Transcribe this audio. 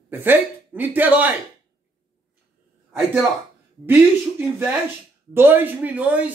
Perfeito? Niterói. Aí tem lá, bicho investe 2,5 milhões.